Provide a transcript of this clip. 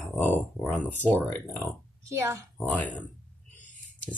Oh, we're on the floor right now. Yeah. Well, I am.